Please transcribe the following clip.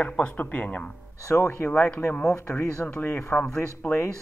По ступеням. So he likely moved recently from this place.